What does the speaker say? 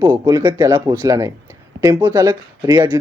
कोलकात्याला पोहोचला नाही. टेम्पो चालक रियाजुद्दीन.